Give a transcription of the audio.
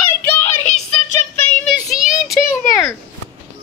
My God, he's such a famous YouTuber!